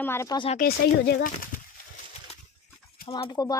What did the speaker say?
हमारे पास आके सही हो जाएगा। हम आपको।